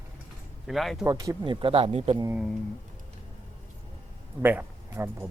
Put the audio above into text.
จริงแล้วไอ้ตัวคลิปหนีบกระดาษนี้เป็น แบบครับผม